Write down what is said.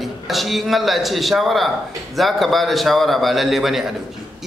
Shi in Allah ya ce shawara, za ka ba da shawara, ba lalle ba ne a ɗauki.